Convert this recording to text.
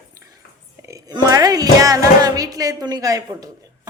மழை இல்லையா, அதனால் வீட்டிலேயே துணி காய போட்டிருக்கேன்.